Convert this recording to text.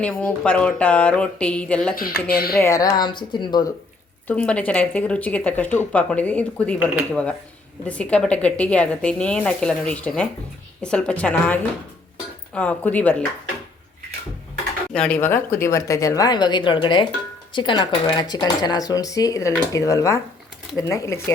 ನೀವು ಪರೋಟ, ರೋಟಿ ಇದೆಲ್ಲ ತಿಂತೀನಿ ಅಂದರೆ ಆರಾಮ್ಸೆ ತಿನ್ಬೋದು, ತುಂಬಾ ಚೆನ್ನಾಗಿರುತ್ತೆ. ರುಚಿಗೆ ತಕ್ಕಷ್ಟು ಉಪ್ಪು ಹಾಕ್ಕೊಂಡಿದ್ದೀನಿ. ಇದು ಕುದಿ ಬರಬೇಕು ಇವಾಗ. ಇದು ಸಿಕ್ಕಾಪಟ್ಟೆ ಗಟ್ಟಿಗೆ ಆಗುತ್ತೆ, ಇನ್ನೇನು ಹಾಕಿಲ್ಲ ನೋಡಿ, ಇಷ್ಟೇ. ಇದು ಸ್ವಲ್ಪ ಚೆನ್ನಾಗಿ ಕುದಿ ಬರಲಿ. ನೋಡಿ, ಇವಾಗ ಕುದಿ ಬರ್ತಾಯಿದೆ ಅಲ್ವಾ? ಇವಾಗ ಇದ್ರೊಳಗಡೆ ಚಿಕನ್ ಹಾಕೋಬೇಡ. ಚಿಕನ್ ಚೆನ್ನಾಗಿ ಸುಣ್ಸಿ ಇದರಲ್ಲಿ ಇಟ್ಟಿದ್ವಲ್ವ, ಇದನ್ನು ಇಲ್ಲಿಗೆ.